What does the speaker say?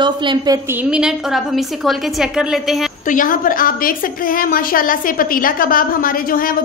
Low flame पे 3 minute. और अब हम इसे खोल के चेक कर लेते हैं। तो यहाँ पर आप देख सकते हैं माशाल्लाह से पतीला कबाब हमारे जो हैं वो